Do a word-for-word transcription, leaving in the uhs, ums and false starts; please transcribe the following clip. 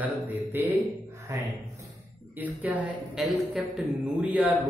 कर देते हैं। इस क्या है, एल्केप्टनूरिया।